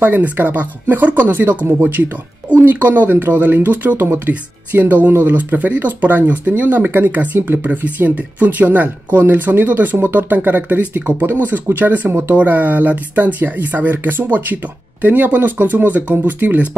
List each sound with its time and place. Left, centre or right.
0.0 s speech: right